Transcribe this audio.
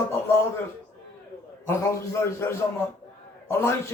Allah'adır. Arkamızdayız her zaman. Allah için.